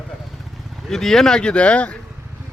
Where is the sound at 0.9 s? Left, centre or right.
Centre; by 2.0 s left.